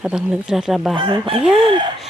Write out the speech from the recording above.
Habang nagtratrabaho. Ayan.